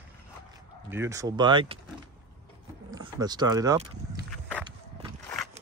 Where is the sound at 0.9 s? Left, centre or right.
Centre.